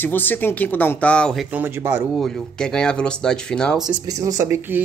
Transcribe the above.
Se você tem Kymco Downtown, reclama de barulho, quer ganhar velocidade final, vocês precisam saber que